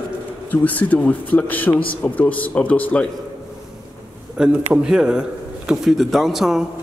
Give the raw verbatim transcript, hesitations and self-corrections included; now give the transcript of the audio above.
You will see the reflections of those of those lights. And from here, you can feel the downtown.